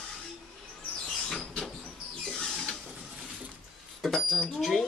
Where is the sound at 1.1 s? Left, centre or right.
Centre.